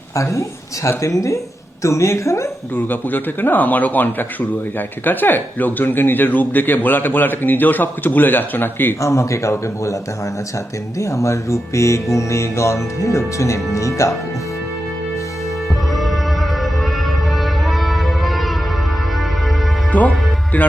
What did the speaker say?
আরে ছাতিমদি, তুমি এখানে? দুর্গাপুজো থেকে না আমারও কন্ট্রাক্ট শুরু হয়ে যায়, ঠিক আছে? লোকজনকে নিজের রূপ দেখে ভোলাতে ভোলাতে কি নিজেও সবকিছু ভুলে যাচ্ছ নাকি? আমাকে কাউকে ভোলাতে হয় না ছাতিমদি, আমার রূপে গুণে গন্ধে লোকজন এমনিই কাবু। তো টিনার।